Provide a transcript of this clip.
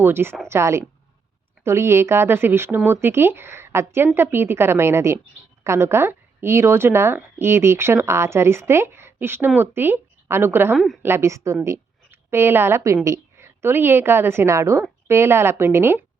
పూజించాలి. తొలి ఏకాదశి విష్ణుమూర్తికి అత్యంత ప్రీతికరమైనది. కనుక ఈ రోజున ఈ దీక్షను ఆచరిస్తే విష్ణుమూర్తి అనుగ్రహం లభిస్తుంది. పేలాల పిండి. తొలి ఏకాదశి నాడు పేలాల పిండిని